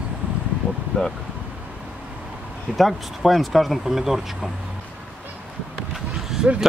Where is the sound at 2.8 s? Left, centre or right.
Centre.